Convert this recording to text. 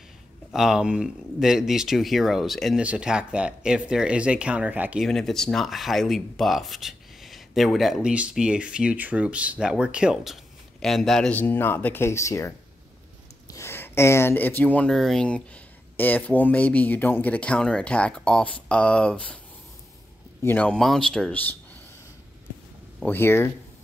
these two heroes in this attack, that if there is a counterattack, even if it's not highly buffed, there would at least be a few troops that were killed. And that is not the case here. And if you're wondering if, well, maybe you don't get a counterattack off of, you know, monsters, well, here